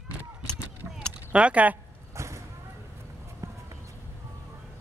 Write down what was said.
Okay.